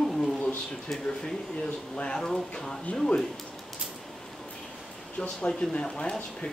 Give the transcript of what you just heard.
Rule of stratigraphy is lateral continuity. Just like in that last picture.